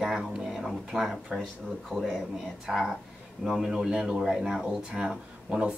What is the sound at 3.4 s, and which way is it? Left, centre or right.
Speech, centre.